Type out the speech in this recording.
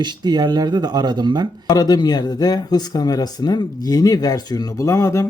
Çeşitli yerlerde de aradım ben. Aradığım yerde de hız kamerasının yeni versiyonunu bulamadım.